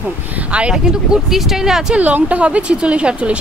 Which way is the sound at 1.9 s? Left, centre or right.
Right.